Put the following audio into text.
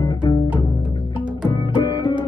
(no speech)